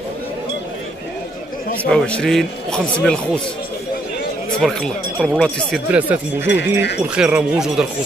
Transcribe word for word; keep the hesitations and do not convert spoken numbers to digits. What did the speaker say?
سبعة وعشرين وخمسمية الخوت تبارك الله. طلبوا الله تيسير، الدراسات موجودين والخير راه موجود الخوت.